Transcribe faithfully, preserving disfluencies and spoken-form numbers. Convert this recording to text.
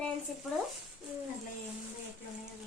Friends, ఇప్పుడు అట్లా ఏముందో, ఎట్లున్నాయో.